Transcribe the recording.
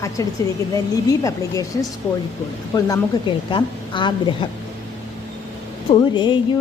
അച്ചടിച്ചിരിക്കുന്നത് ലിപി പബ്ലിക്കേഷൻസ്, കോഴിക്കോട്. അപ്പോൾ നമുക്ക് കേൾക്കാം ആഗ്രഹം. പുരയു.